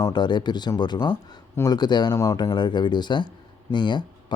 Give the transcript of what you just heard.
மாவட்டம் வரைய பிரிச்சும் போட்டிருக்கோம். உங்களுக்கு தேவையான மாவட்டங்களில் இருக்க வீடியோஸை நீங்கள்.